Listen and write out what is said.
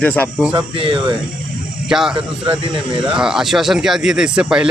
थे आपको? सब दिए हुए हैं। क्या? का दूसरा दिन है मेरा। हाँ, आश्वासन क्या दिए थे इससे पहले?